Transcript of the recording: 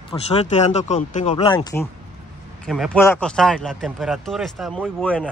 Por suerte tengo blanking que me puedo acostar. La temperatura está muy buena.